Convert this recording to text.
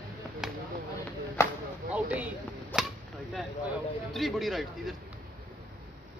Out ही। इतनी बड़ी right थी इधर।